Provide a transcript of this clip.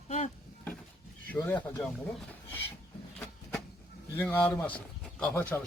Ha. Şöyle yapacağım bunu. Dilin ağrımasın. Kafa çalış.